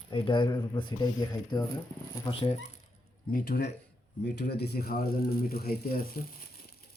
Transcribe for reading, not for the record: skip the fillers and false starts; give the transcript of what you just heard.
এইটার উপরে সেটাই দিয়ে খাইতে হবে। ওপাশে মিঠুরে দিছি খাওয়ার জন্য, মিঠু খাইতে আছে।